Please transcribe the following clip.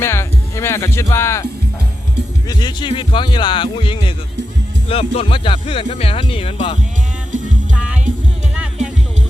แม่ก็คิดว่า วิถีชีวิตของอีหลาอุ้งอิงนี่ก็เริ่มต้นมาจากเพื่อนกับแม่ฮันนี่แม่นบ่ แม่นตายคือเวลาแต่งตัว